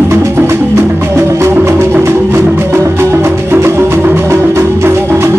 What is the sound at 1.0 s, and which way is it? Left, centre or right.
Music, right.